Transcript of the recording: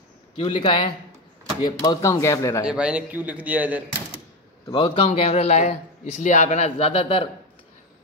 क्यों लिखा है, ये बहुत कम गैप ले रहा है। ये भाई ने क्यों लिख दिया इधर, तो बहुत कम कैमरे लाए, इसलिए आप है ना ज़्यादातर।